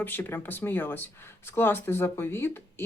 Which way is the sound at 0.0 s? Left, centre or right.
Left.